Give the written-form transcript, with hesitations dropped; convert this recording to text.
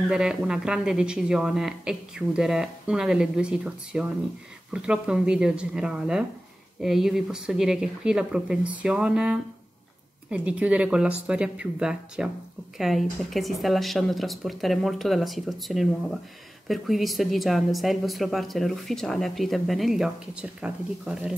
Una grande decisione e chiudere una delle due situazioni. Purtroppo è un video generale, io vi posso dire che qui la propensione è di chiudere con la storia più vecchia, ok? Perché si sta lasciando trasportare molto dalla situazione nuova. Per cui vi sto dicendo, se è il vostro partner ufficiale, aprite bene gli occhi e cercate di correre.